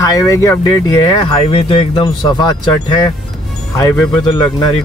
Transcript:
Highway की update ये है, हाईवे तो एकदम सफा चट है, हाईवे पे तो लगना ही।